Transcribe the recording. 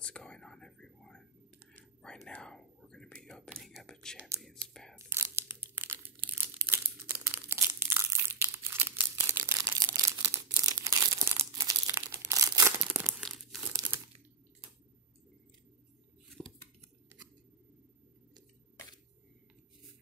What's going on, everyone? Right now, we're going to be opening up a Champion's Path.